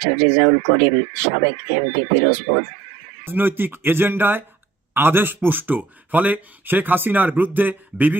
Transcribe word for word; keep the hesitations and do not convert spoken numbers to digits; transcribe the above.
রেজাউল করিম, সাবেক এমপি, পিরোজপুর। রাজনৈতিক এজেন্ডায় আদেশপুষ্ট। ফলে শেখ হাসিনার বিরুদ্ধে বিভিন্ন।